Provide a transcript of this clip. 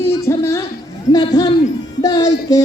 ที่ชนะนะท่านได้แก่